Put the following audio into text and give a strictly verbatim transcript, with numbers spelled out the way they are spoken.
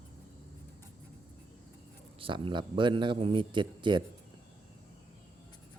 สำหรับเบิ้ลนะครับผมมี เจ็ดเจ็ด